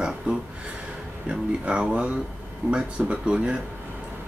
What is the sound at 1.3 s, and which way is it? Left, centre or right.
Speech, centre.